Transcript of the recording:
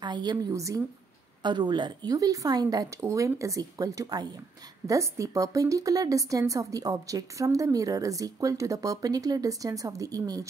IM using a ruler. You will find that OM is equal to IM. Thus, the perpendicular distance of the object from the mirror is equal to the perpendicular distance of the image.